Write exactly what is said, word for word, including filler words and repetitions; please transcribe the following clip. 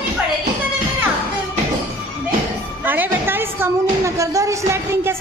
पड़ेगी कदे मेरे हाथ में। अरे बेटा इसका मुंह न कर दो और इस लैटरिन के।